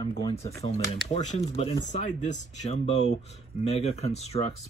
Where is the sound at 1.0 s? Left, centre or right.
Left.